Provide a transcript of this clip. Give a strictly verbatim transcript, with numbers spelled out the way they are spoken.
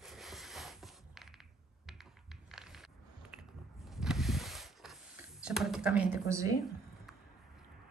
Cioè praticamente così.